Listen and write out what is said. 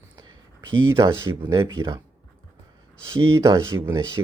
B 다시 분의 B랑 C 다시 분의 C.